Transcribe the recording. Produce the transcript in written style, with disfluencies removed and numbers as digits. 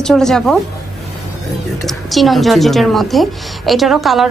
চলে যাব চিনন জর্জেটের মধ্যে, এটারও কালার।